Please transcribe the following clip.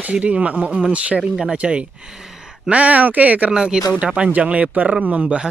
Sini cuma mau men-sharingkan aja ya. Nah, oke, karena kita udah panjang lebar membahas.